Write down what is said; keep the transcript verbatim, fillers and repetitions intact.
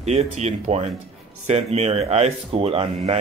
eighteen points, Saint Mary High School on nine.